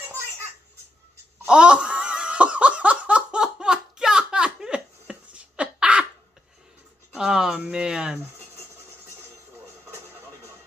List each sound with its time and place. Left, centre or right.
1.5 s laughter: centre
7.2 s music: centre
7.7 s a sound: centre